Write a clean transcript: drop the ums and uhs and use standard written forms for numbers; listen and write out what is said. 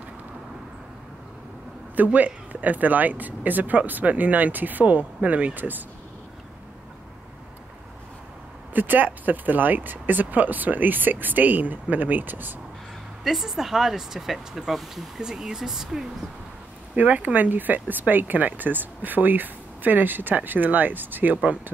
The width of the light is approximately 94 millimeters. The depth of the light is approximately 16 millimeters. This is the hardest to fit to the Brompton because it uses screws. We recommend you fit the spade connectors before you finish attaching the lights to your Brompton.